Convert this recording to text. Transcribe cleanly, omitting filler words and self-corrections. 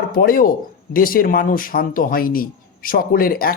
পরেও দেশের মানুষ শান্ত হয়নি। সকলের।